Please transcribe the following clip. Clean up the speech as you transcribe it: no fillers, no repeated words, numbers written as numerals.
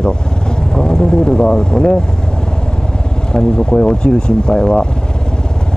ど、ガードレールがあるとね、谷底へ落ちる心配は。